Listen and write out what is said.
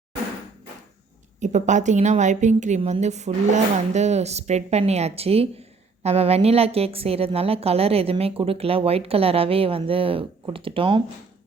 இப்போ பார்த்தீங்கன்னா wiping cream வந்து ஃபுல்லாக வந்து ஸ்ப்ரெட் பண்ணியாச்சு. நம்ம வெண்ணிலா கேக் செய்கிறதுனால கலர் எதுவுமே கொடுக்கல, ஒயிட் கலராகவே வந்து கொடுத்துட்டோம்.